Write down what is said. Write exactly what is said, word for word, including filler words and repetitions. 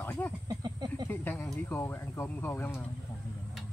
Đang ăn khỉ khô, ăn cơm khô không nào.